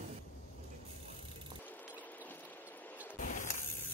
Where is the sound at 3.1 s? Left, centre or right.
Left.